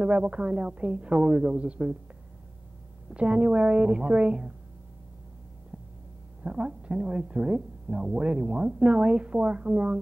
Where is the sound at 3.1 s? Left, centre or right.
Centre.